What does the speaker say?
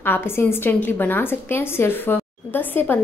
आप इसे इंस्टेंटली बना सकते हैं सिर्फ 10 से 15।